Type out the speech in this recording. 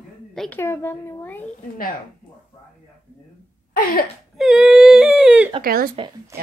They care about me, right? No. Okay, let's pick.